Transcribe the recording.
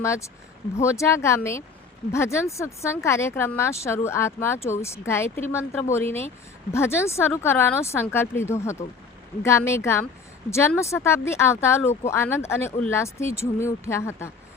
તેમજ ભોજા ગામે ભજન સત્સંગ કાર્યક્રમમાં શરૂઆતમાં 24 ગાયત્રી મંત્ર બોલીને ભજન શરૂ કરવાનો સંકલ્પ લીધો હતો. ગામે ગામ જન્મ શતાબ્દી આવતા લોકો આનંદ અને ઉલ્લાસથી ઝૂમી ઉઠ્યા હતા.